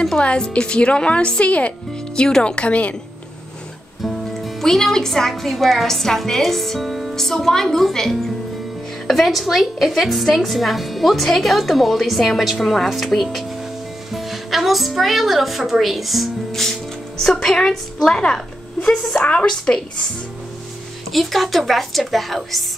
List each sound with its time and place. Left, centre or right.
0.0 s a woman's voice: centre
4.0 s a woman's voice: centre
21.1 s a woman's voice: centre